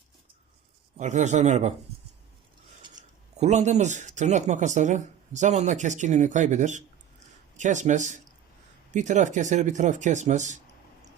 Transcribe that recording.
Arkadaşlar merhaba. Kullandığımız tırnak makasları zamanla keskinliğini kaybeder. Kesmez. Bir taraf keser, bir taraf kesmez.